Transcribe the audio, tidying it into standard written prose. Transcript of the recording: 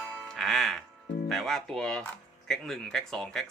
แต่ว่าตัวแก๊ก1แก๊ก2แก๊ก